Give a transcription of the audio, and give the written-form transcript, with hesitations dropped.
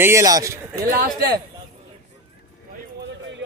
यही है लास्ट, ये लास्ट है।